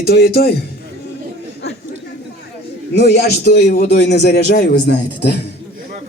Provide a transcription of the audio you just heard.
І той, і той. Ну, я ж тою водою не заряджаю, ви знаєте, так?